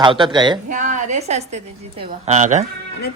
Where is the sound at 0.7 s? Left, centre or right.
Right.